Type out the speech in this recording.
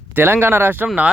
తెలంగాణ రాష్ట్రం.